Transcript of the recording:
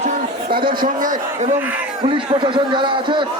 তাদের সঙ্গে এবং পুলিশ প্রশাসন যারা আছে।